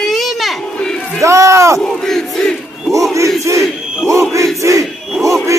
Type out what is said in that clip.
Име! Да! Убици! Убици! Убици! Убици!